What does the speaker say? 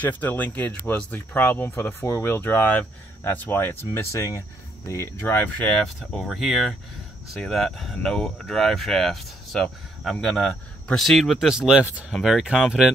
Shifter linkage was the problem for the four-wheel drive. That's why it's missing the drive shaft over here. See that? No drive shaft. So I'm gonna proceed with this lift. I'm very confident.